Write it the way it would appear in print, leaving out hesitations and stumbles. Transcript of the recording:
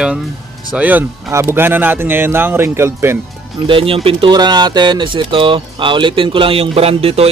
So ayun, bugahan na natin ngayon ng wrinkled paint. And then yung pintura natin is ito. Ulitin ko lang yung brand dito.